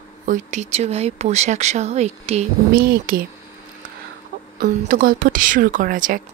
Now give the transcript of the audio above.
ঐতিহ্যবাহী পোশাক সহ একটি মেয়েকে। তো গল্পটি শুরু করা যাক।